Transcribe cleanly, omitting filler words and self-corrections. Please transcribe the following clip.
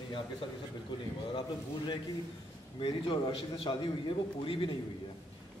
नहीं, आपके साथ ये सब बिल्कुल नहीं हुआ। और आप लोग भूल रहे हैं कि मेरी जो अर्शी से शादी हुई है वो पूरी भी नहीं हुई है।